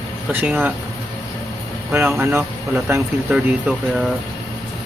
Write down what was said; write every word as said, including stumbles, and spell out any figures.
Kasi nga walang ano, wala tayong filter dito kaya.